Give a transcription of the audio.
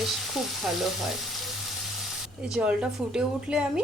খুব ভালো হয়। এই জলটা ফুটে উঠলে আমি